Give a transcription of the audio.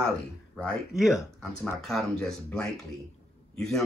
Right? Yeah. I'm talking about caught him just blankly. You feel